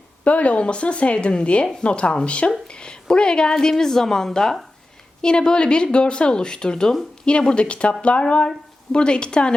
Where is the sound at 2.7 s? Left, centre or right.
Left.